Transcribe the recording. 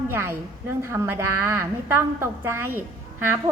ใหญ่เรื่องธรรมดาไม่ต้องตกใจ หา